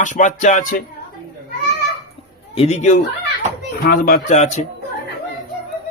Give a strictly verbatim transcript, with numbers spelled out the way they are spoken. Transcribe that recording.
হাঁস বাচ্চা আছে, এদিকেও হাঁস বাচ্চা আছে।